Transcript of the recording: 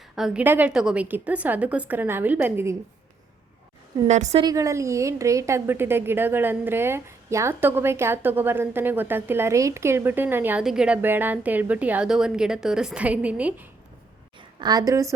ಗಿಡಗಳು ತೊಗೋಬೇಕಿತ್ತು. ಸೊ ಅದಕ್ಕೋಸ್ಕರ ನಾವಿಲ್ಲಿ ಬಂದಿದ್ದೀವಿ. ನರ್ಸರಿಗಳಲ್ಲಿ ಏನು ರೇಟ್ ಆಗಿಬಿಟ್ಟಿದೆ ಗಿಡಗಳಂದರೆ, ಯಾವ್ದು ತೊಗೋಬೇಕು ಯಾವ್ದು ತೊಗೋಬಾರ್ದು ಅಂತಲೇ ಗೊತ್ತಾಗ್ತಿಲ್ಲ. ರೇಟ್ ಕೇಳಿಬಿಟ್ಟು ನಾನು ಯಾವುದೇ ಗಿಡ ಬೇಡ ಅಂತ ಹೇಳ್ಬಿಟ್ಟು ಯಾವುದೋ ಒಂದು ಗಿಡ ತೋರಿಸ್ತಾ ಇದ್ದೀನಿ. ಆದರೂ.